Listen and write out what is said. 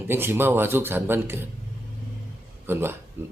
จั่งสิมาว่าสุขสันต์วันเกิด เพิ่นว่า